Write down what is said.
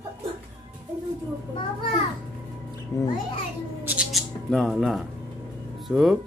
Baba. Nah, nah. Sug.